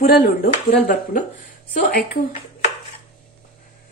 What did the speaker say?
ಪುರಲ್ ಉಂಡು, ಪುರಲ್ ಬರ್ಪುಂಡು. So hike.